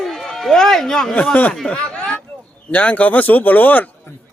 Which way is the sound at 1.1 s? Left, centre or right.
Left.